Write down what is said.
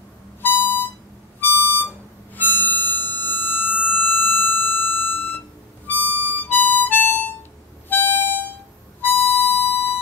(no speech)